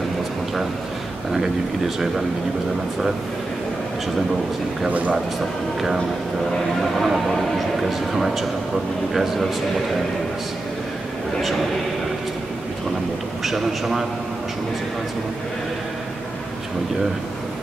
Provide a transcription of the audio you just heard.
18 pontra elengedjük, idézőjelben engedjük az ellenfelet, és ezen dolgoznunk kell, vagy változtatnunk kell, mert ha nem abban a ritmusban kezdjük a meccset, akkor mondjuk ezzel szombathelyen nem lesz. Ezen sem változtatunk. Itthon nem volt a Paks ellen sem már hasonló szituációban. Úgyhogy.